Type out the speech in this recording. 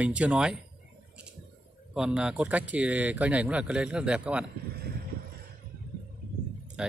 Mình chưa nói. Còn cốt cách thì cây này cũng là cây rất là đẹp các bạn ạ. Đấy.